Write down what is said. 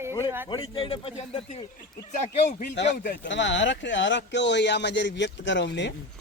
ઘોડી ચડે પછી અંદરથી ઉત્સાહ કેવું ફીલ કેવું થાય તમને? તમારે હરખ હરખ કેવો હોય આમાં જરીક વ્યક્ત કરો અમને.